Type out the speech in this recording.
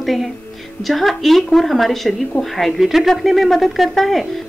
हैं, जहां एक ओर हमारे शरीर को हाइड्रेटेड रखने में मदद करता है।